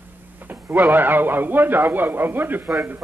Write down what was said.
Well, I would if I